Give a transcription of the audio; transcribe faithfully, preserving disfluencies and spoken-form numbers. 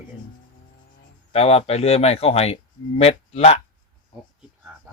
แต่ว่าไปเรื่อยไม่เขาให้เม็ดละ หกสิบห้าบาท.